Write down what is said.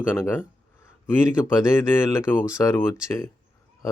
కనగా వీరికి 15 ఏళ్ళకి ఒకసారి వచ్చే.